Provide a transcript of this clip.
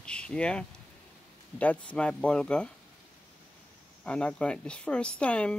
Yeah, that's my bulgur. And I got it the first time.